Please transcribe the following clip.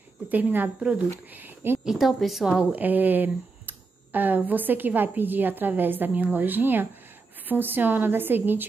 Determinado produto. Então, pessoal, você que vai pedir através da minha lojinha, funciona da seguinte